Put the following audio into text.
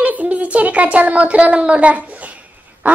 Biz içeri kaçalım, oturalım burada.